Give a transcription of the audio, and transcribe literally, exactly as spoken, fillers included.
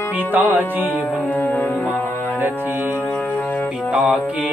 पिताजी हुन् महारथी। पिता के।